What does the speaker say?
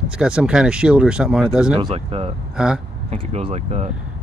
It's got some kind of shield or something on it, doesn't it? It goes like that. Huh? I think it goes like that.